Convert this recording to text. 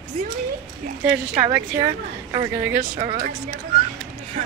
Really? There's a Starbucks here, and we're gonna get Starbucks.